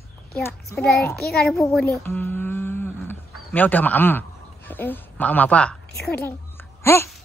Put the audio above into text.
Ya, sebentar lagi kalau buku nih. Mia udah maem. Maem apa? Nasi goreng. Heh?